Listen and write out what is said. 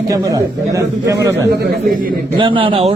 Camera camera না না না।